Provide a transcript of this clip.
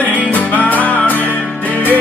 Think about it every day.